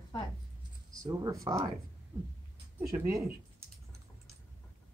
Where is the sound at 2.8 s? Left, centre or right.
Centre.